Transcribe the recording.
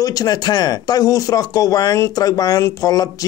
ដូច្នេះថា តៅហ៊ូស្រស់កូវាងត្រូវបានផលិតជា